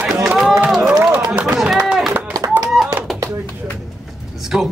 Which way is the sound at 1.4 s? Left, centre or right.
Centre.